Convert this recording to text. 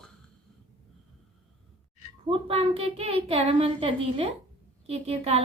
Food পাম কেকে এই ক্যারামেলটা দিলে কেকের কালার।